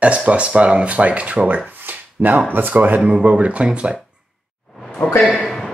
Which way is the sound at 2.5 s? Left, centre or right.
Right.